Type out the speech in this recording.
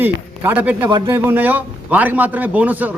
కాటపెట్టిన వడ్లు ఏవి ఉన్నాయో వారికి మాత్రమే బోనస్.